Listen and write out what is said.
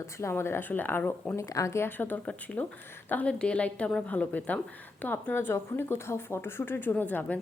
যাচ্ছিল। আমাদের আসলে আরও অনেক আগে আসা দরকার ছিল, তাহলে ডে লাইটটা আমরা ভালো পেতাম। তো আপনারা যখনই কোথাও ফটোশ্যুটের জন্য যাবেন,